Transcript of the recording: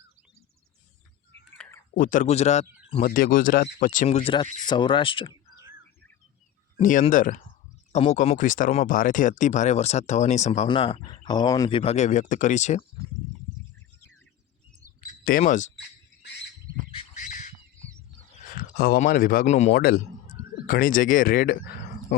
ઉત્તર ગુજરાત, મધ્ય ગુજરાત, પશ્ચિમ ગુજરાત, સૌરાષ્ટ્રની અંદર અમુક અમુક વિસ્તારોમાં ભારેથી અતિ ભારે વરસાદ થવાની સંભાવના હવામાન વિભાગે વ્યક્ત કરી છે. તેમજ હવામાન વિભાગનું મોડલ ઘણી જગ્યાએ રેડ.